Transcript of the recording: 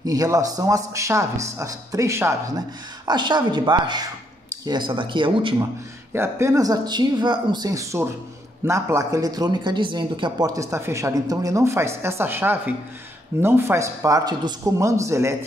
Em relação às chaves, as três chaves, né? A chave de baixo, que é essa daqui, a última, é apenas ativa um sensor na placa eletrônica dizendo que a porta está fechada. Então ele não faz, essa chave não faz parte dos comandos elétricos.